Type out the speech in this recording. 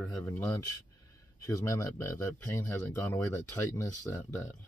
Having lunch. She goes, man, that pain hasn't gone away. That tightness, that.